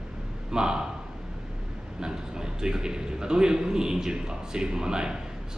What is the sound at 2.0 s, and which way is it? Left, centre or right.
A man's voice, right.